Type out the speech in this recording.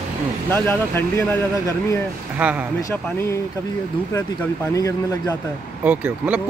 ना ज़्यादा ठंडी है ना ज़्यादा गर्मी है। हाँ। हमेशा पानी, कभी धूप रहती कभी पानी गिरने लग जाता है। ओके ओके, मतलब।